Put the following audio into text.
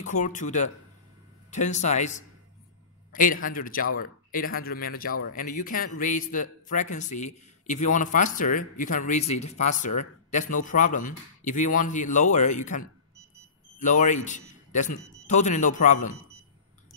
Equal to the turn size 800 joule, 800 millijoule, and you can raise the frequency. If you want faster, you can raise it faster. That's no problem. If you want it lower, you can lower it. That's totally no problem.